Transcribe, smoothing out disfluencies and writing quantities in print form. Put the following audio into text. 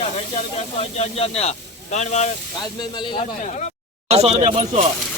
11 રૂપિયા, 111, 11 ને ત્રણ વાર. 200 રૂપિયા, 200.